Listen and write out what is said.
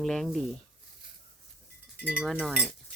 แรงดี นี่งัวน้อย